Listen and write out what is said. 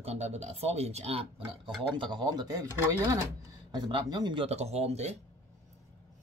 គាត់តែបើដាក់សវាឆ្អាប បើក្រហមតែក្រហមទៅទេវាឈ្ងុយអញ្ចឹងណា។ ហើយសម្រាប់ខ្ញុំ ខ្ញុំយកតែក្រហមទេ។